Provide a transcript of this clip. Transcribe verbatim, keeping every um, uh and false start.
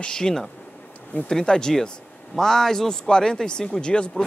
China em trinta dias. Mais uns quarenta e cinco dias o produto.